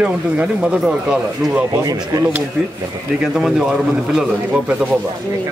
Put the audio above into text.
ఉంటుంది కానీ మొదట కావాలా. నువ్వు ఆ పాప స్కూల్లో పంపి, నీకు ఎంతమంది? 6 మంది పిల్లలు, ఈ పాప పెద్ద పాప.